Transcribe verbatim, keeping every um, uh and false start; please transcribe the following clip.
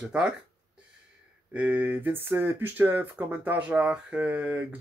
Tak? Więc piszcie w komentarzach,